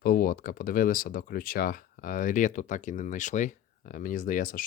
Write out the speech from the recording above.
Проводка. Подивилися до ключа. Реле тут так і не знайшли. Мені здається, що.